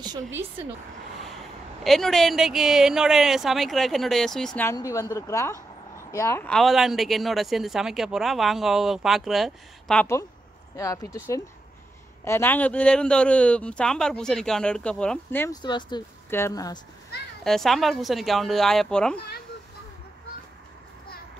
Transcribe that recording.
Schon wissen. என்னுடைய இன்றைக்கு என்னோட சமைக்கிறதுக்கு என்னுடைய சுவிஸ் நண்பி வந்திருக்கிறா. யா, அவள் தான் இன்றைக்கு என்னோட சேர்ந்து சமைக்க போகிறா. வாங்க, அவ பார்க்குற பார்ப்போம். யா, பிட்டுஷன். நாங்கள் இதிலிருந்து ஒரு சாம்பார் பூசணிக்காய் ஒன்று எடுக்க போகிறோம். நேம்ஸ் வஸ்து கேர்னாஸ். சாம்பார் பூசணிக்காய் ஒன்று ஆய போகிறோம்.